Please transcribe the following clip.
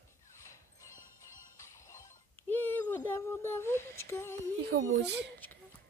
Є, вода, вода, водичка. Є, вода, Ticho buď. Водичка.